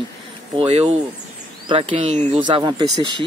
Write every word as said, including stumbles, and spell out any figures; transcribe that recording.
Pô, eu, pra quem usava uma P C X,